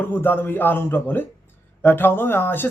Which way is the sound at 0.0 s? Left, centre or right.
Left.